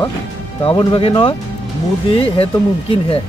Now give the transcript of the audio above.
To aboni bagwi no Modi hai to mumkin hai.